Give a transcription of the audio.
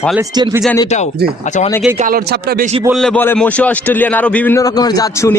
Holstein Friesian এটাও। জি। আচ্ছা, অনেকেই কালোর ছাপটা বেশি বললে বলে মসি অস্ট্রেলিয়ান, আরো বিভিন্ন রকমের জাত শুনি।